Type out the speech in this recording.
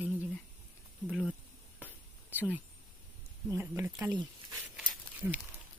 Ini juga belut sungai, belut kali.